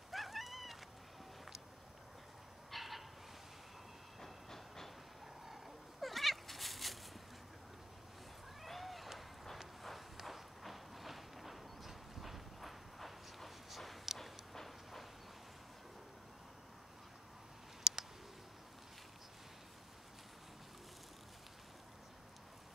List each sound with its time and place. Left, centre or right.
0.1 s cat: centre
2.7 s a sound: centre
4.2 s train: centre
5.4 s cat: centre
8.6 s run: centre
9.8 s walk: centre
17.9 s a sound: centre